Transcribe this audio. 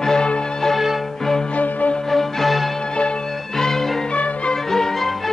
(no speech)